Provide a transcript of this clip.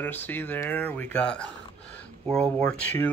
Confederacy there. We got World War II.